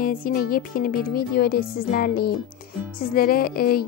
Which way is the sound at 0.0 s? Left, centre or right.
Left.